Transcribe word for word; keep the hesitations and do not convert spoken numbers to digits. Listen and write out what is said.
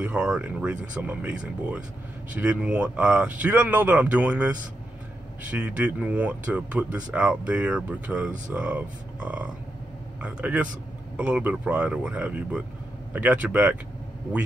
Hard and raising some amazing boys. She didn't want, uh, she doesn't know that I'm doing this. She didn't want to put this out there because of, uh, I, I guess, a little bit of pride or what have you, but I got your back. We